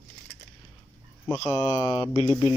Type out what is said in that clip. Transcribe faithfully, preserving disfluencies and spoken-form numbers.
Makabili-bili.